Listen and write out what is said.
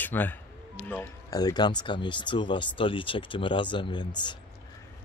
No. Elegancka miejscówa, stoliczek tym razem, więc.